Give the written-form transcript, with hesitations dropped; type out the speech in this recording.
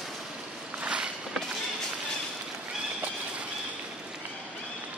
(no speech)